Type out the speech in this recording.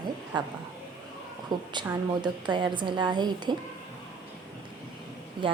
हा पहा, खूप छान मोदक तयार झाला आहे इथे. या.